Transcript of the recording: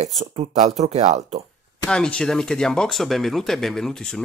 Tutt'altro che alto. Amici ed amiche di Unbox, benvenute e benvenuti sul mio